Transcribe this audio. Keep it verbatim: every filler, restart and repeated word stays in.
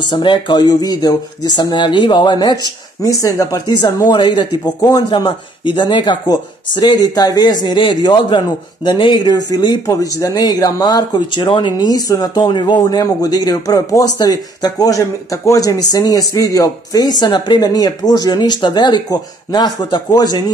Sam rekao i u videu gdje sam najavljivao ovaj meč, mislim da Partizan mora igrati po kontrama i da nekako sredi taj vezni red i odbranu, da ne igraju Filipović, da ne igra Marković, jer oni nisu na tom nivou, ne mogu da igraju u prvoj postavi. Također, također mi se nije svidio Fejsa, na primjer, nije pružio ništa veliko, Natho također nije.